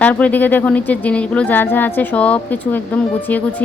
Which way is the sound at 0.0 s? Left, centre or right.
Centre.